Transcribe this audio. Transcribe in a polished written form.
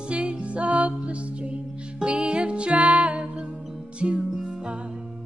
Is a hopeless dream. We have traveled too far.